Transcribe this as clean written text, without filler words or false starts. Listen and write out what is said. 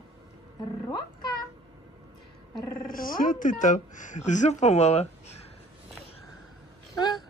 Ромка! Що ти там? Жопа мала. А?